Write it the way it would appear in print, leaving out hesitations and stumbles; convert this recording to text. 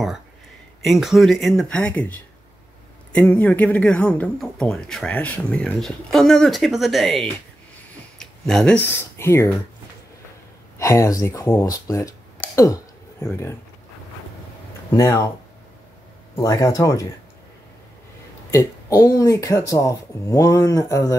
Include it in the package. And, you know, give it a good home. Don't throw it in the trash. I mean, you know, it's another tip of the day. Now, this here has the coil split. Ugh, here we go. Now, like I told you, it only cuts off one of